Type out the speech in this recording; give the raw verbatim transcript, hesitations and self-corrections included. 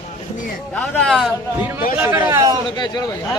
जाऊ दा.